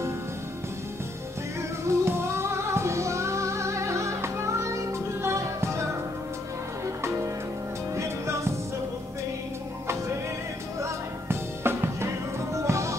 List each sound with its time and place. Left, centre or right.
1.9 s music: right
7.9 s music: right
10.8 s music: right